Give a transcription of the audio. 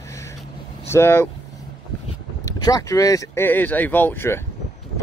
So, the tractor is a Valtra.